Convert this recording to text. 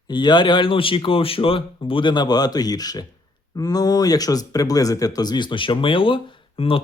Я реально очікував, що буде набагато гірше. Ну, якщо приблизити, то звісно, що мило, но.